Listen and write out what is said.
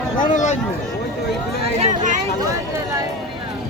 না না, লাগবে।